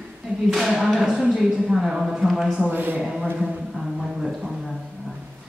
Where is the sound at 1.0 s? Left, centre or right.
Centre.